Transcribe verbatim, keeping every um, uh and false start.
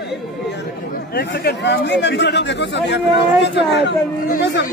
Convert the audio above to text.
एक second, family member देखो सब यार, रुको सब।